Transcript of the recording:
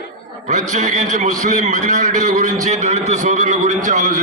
ప్రత్యేకించి ముస్లిం మైనారిటీల గురించి, దళిత సోదరుల గురించి ఆలోచిస్తారు.